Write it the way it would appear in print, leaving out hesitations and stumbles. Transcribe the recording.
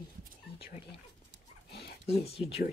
Hey, Jordan. Yes, you Jordan.